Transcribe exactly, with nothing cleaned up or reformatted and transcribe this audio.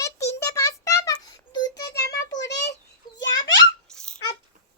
তিনটে পাঁচটা বা দুটো জামা পরে যাবে আর।